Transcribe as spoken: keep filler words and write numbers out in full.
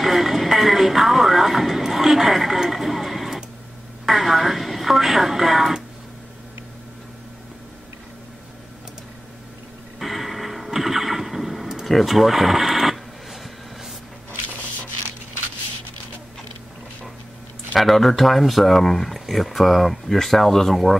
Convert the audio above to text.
Enemy power-up detected. Hangar for shutdown. Okay, it's working. At other times, um, if uh, your sound doesn't work,